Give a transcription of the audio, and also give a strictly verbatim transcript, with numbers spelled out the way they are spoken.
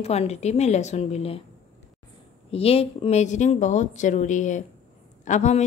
Quantity में लहसुन भी लें। ये मेजरिंग बहुत ज़रूरी है। अब हम।